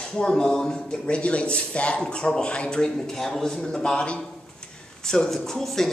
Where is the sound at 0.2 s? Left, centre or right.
Centre.